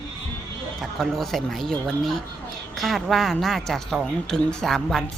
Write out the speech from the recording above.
ถักคอนโดใส่ไหมอยู่วันนี้ คาดว่าน่าจะ2 ถึง 3 วัน